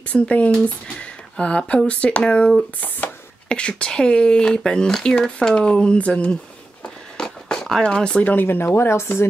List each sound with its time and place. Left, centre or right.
0.1 s speech: left
6.8 s a sound: centre
7.8 s speech: centre
8.2 s speech: left
8.5 s speech: left